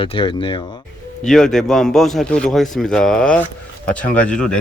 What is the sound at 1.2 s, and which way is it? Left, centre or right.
A man's voice, centre.